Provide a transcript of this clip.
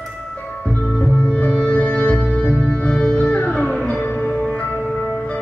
(no speech)